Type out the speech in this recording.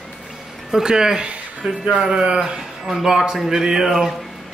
Okay, we've got a unboxing video.